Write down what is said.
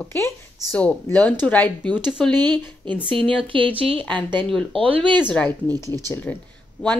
Okay, so learn to write beautifully in senior KG and then you'll always write neatly, children. One.